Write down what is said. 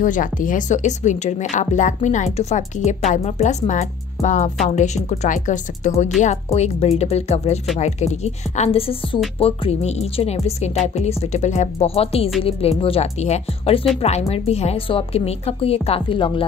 हो जाती है। सो इस विंटर में आप लैक्मे 9 to 5 की ये primer plus mat foundation को ट्राई कर सकते हो। ये आपको एक buildable coverage provide करेगी and this is super creamy, each and every skin type के लिए सुटेबल है, बहुत ही इजीली ब्लेंड हो जाती है और इसमें प्राइमर भी है। सो आपके मेकअप को ये काफ़ी लॉन्ग।